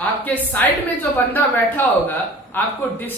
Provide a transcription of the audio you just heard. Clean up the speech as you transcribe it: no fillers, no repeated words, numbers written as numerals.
आपके साइड में जो बंदा बैठा होगा आपको।